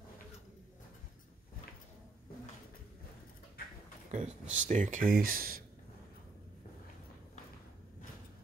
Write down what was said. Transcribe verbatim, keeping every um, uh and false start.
Got the staircase.